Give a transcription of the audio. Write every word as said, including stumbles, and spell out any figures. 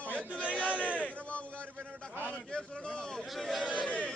చంద్రబాబు గారి పైన అక్రమ కేసులను.